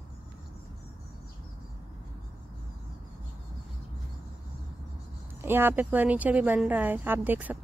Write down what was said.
यहाँ पे फर्नीचर भी बन रहा है, आप देख सकते।